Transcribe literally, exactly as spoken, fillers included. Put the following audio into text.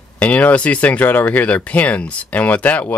And you notice these things right over here, they're pins. And what that was,